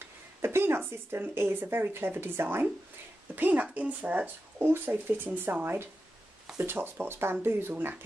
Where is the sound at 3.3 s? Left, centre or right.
Right.